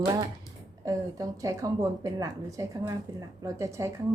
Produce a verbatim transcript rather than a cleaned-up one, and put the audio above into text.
ว่าเออต้องใช้ข้างบนเป็นหลักหรือใช้ข้างล่างเป็นหลัก เราจะใช้ข้าง